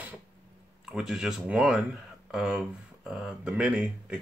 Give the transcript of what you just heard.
which is just one of the many